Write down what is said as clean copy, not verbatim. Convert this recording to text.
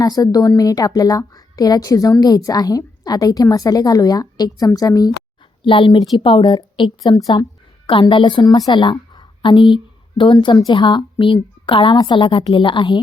असं 2 मिनिट आपल्याला तेलात शिजवून घ्यायचं आहे. आता इथे मसाले घालूया. 1 चमचा मी लाल मिरची पावडर, 1 चमचा कांदा लसूण मसाला आणि 2 चमचे हा मी काळा मसाला घातलेला आहे.